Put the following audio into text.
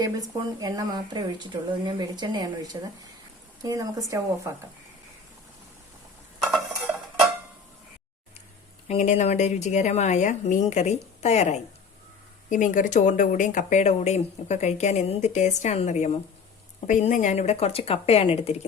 Table spoon എണ്ണ മാത്രമേ ഒഴിച്ചിട്ടുള്ളൂ. ഞാൻ വെളിച്ചെണ്ണയാണ് ഒഴിച്ചത്. ഇനി നമുക്ക് സ്റ്റൗ ഓഫാക്കാം. അങ്ങനെ നമ്മുടെ രുചികരമായ മീൻകറി തയ്യാറായി. ഈ മീൻകറി ചോറിന്റെ കൂടെയും കപ്പയുടെ കൂടെയും ഒക്കെ കഴിക്കാൻ എന്ത് ടേസ്റ്റാണെന്നറിയാമോ? അപ്പോൾ ഇന്ന് ഞാനിവിടെ കുറച്ച് കപ്പയാണ് എടുത്തിരിക്കുന്നത്.